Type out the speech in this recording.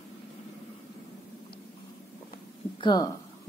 G.